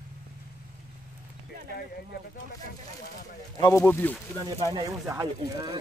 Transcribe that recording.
Ɔbɔbɔ bio. So na yɛba na yɛhu sɛ ha yɛ old.